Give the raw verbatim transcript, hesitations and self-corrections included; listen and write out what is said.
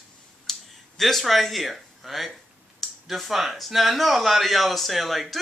This right here, all right, Defiance. Now, I know a lot of y'all are saying like, dude,